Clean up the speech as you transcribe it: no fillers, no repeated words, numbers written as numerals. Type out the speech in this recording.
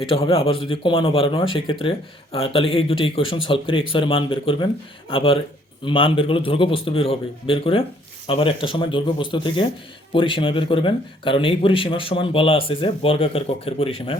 এটা হবে। আবার যদি কমানো বাড়ানো হয় সেক্ষেত্রে তাহলে এই দুটি ইকুয়েশন সলভ করে এক্স এর মান বের করবেন। আবার মান বের করলে দৈর্ঘ্য প্রস্থ বের হবে, বের করে আবার একটা সময় দৈর্ঘ্য প্রস্থ থেকে পরিসীমা বের করবেন, কারণ এই পরিসীমার সমান বলা আছে যে বর্গাকার কক্ষের পরিসীমা।